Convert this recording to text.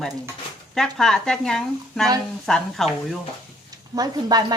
บัดนี้จักพระจักหยังนั่งสันเข่าอยู่ มันขึ้นบ้านใหม่